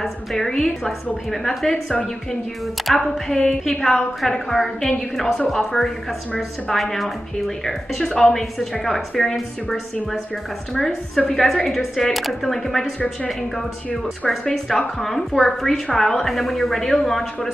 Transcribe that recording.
Very flexible payment method, so you can use Apple Pay, PayPal, credit card, and you can also offer your customers to buy now and pay later. This just all makes the checkout experience super seamless for your customers. So if you guys are interested, click the link in my description and go to squarespace.com for a free trial, and then when you're ready to launch, go to